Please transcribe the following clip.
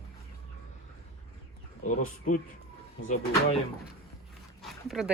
Ростуть, забиваємо.